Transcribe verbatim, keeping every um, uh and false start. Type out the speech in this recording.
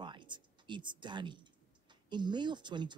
Right, it's Danny. In May of twenty.